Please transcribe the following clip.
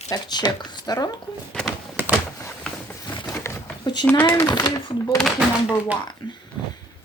Так, чек в сторонку. Починаємо з футболки number one.